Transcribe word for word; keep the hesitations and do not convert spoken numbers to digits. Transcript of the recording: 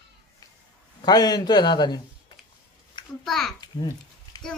काय तुझ्या नादाने? पप्पा. हम्म.